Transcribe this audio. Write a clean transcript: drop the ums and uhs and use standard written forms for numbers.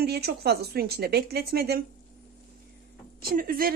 Diye çok fazla suyun içinde bekletmedim. Şimdi üzerine